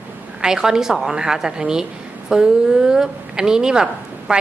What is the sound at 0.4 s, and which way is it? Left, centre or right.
A woman's voice, centre.